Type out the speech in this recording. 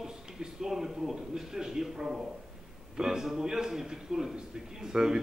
Оскільки сторони проти, в них теж є права. Ви зобов'язані підкоритись таким. Це від.